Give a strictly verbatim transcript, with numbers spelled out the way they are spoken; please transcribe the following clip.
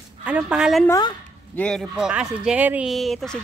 Anong pangalan mo? Jerry po. Ah, si Jerry. Ito si